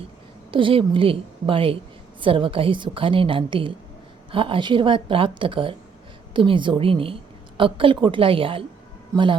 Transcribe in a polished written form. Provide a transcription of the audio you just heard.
तुझे मुले बाळे सर्व काही सुखाने नांदतील. हा आशीर्वाद प्राप्त कर. तुम्ही जोडीने अक्कलकोटला याल. मला.